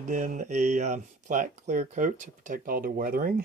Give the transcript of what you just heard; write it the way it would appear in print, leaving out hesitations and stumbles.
Then a flat clear coat to protect all the weathering.